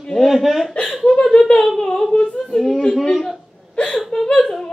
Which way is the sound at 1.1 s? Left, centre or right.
Centre.